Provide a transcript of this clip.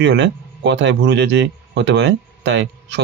হলে কথায় ভুল বোঝাবুঝি হতে পারে, তাই।